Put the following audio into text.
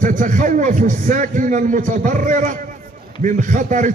تتخوف الساكنة المتضررة من خطر.